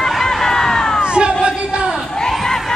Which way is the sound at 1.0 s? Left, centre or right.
Right.